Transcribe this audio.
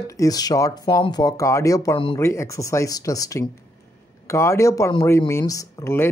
Is short form for cardiopulmonary exercise testing. Cardiopulmonary means related.